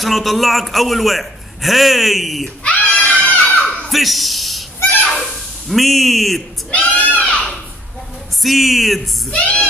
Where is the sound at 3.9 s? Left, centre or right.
Centre.